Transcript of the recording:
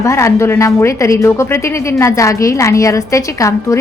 आभार आंदोलनामुळे तरी लोकप्रतिनिधींना जाग येईल आणि या रस्त्याचे काम त्वरित.